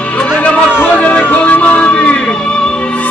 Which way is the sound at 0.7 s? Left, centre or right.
Left.